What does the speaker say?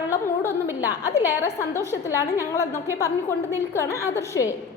മൂടൊന്നുമില്ല, അതിലേറെ സന്തോഷത്തിലാണ് ഞങ്ങളെന്നൊക്കെ പറഞ്ഞുകൊണ്ട് നിൽക്കുകയാണ് ആദർശ്.